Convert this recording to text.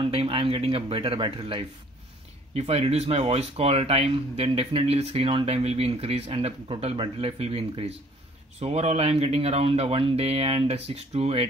On time, I am getting a better battery life. If I reduce my voice call time, then definitely the screen on time will be increased and the total battery life will be increased. So overall I am getting around 1 day and 6 to 8.